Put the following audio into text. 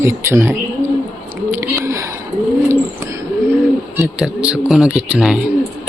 কিচ্ছু নাই, দেখতে পাচ্ছ কোনো কিচ্ছু নাই।